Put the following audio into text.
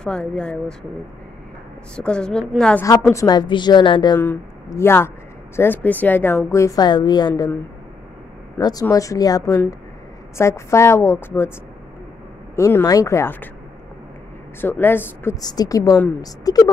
Far away I was from it. So because something has happened to my vision, and yeah. So let's place it right down, go far away, and not too much really happened. It's like fireworks, but in Minecraft. So let's put sticky bombs. Sticky